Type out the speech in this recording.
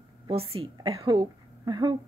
We'll see. I hope. I hope.